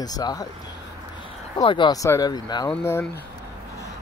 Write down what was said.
Inside. I might go outside every now and then.